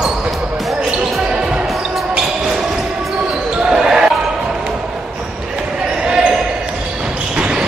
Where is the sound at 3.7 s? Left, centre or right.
Centre.